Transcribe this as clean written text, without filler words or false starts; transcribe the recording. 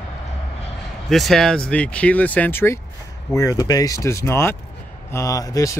This has the keyless entry where the base does not. This